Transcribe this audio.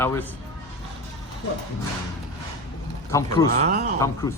Elvis. Tom Cruise. Wow. Tom Cruise.